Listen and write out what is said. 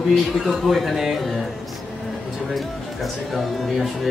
খুবই কৃতজ্ঞ এখানে মুজিবের কাছে, কারণ উনি আসলে।